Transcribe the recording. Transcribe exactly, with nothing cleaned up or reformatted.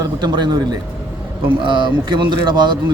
കുറ്റം പറയുന്നവരില്ലേ? ഇപ്പം ആ, മുഖ്യമന്ത്രിയുടെ ഭാഗത്തുനിന്ന്.